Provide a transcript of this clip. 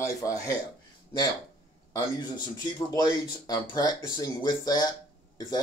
Knife I have. Now, I'm using some cheaper blades. I'm practicing with that. If that